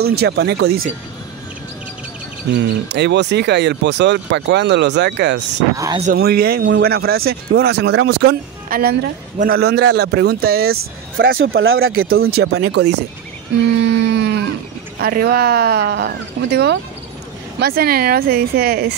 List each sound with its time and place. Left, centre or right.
0.0 s speech: right
2.9 s speech: right
5.8 s speech: centre
6.0 s speech: right
11.3 s speech: right
11.9 s speech: right
13.7 s a sound: right
15.0 s speech: right